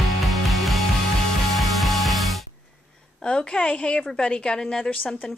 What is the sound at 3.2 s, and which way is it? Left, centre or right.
A woman's voice, left.